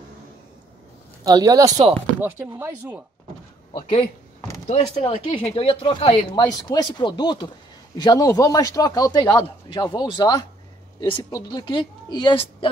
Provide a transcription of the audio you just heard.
Ali, olha só, nós temos mais uma, ok? Então esse telhado aqui, gente, eu ia trocar ele, mas com esse produto já não vou mais trocar o telhado. Já vou usar esse produto aqui e esse